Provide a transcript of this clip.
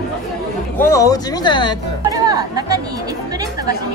このお家みたいなやつ。これは中にエスプレッソが染み